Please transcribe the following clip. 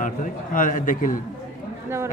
Artery. هذا عندك.